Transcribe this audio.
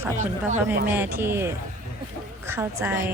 ขอบคุณพ่อพ่อแม่แม่ที่ เข้าใจ